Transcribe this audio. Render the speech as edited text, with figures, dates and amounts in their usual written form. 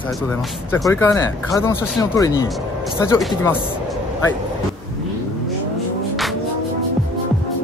ありがとうございます。じゃあこれからね、体の写真を撮りにスタジオ行ってきます。はい。